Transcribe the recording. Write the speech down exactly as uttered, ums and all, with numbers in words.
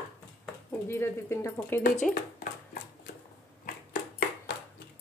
ଜିରା ଦୁଇ ତିନିଟା ପକାଇ ଦେଇଛି।